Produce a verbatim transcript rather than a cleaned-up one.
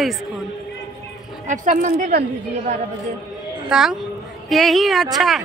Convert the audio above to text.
School. अब सब मंदिर बंद दीजिए बारह बजे। तब यही अच्छा है।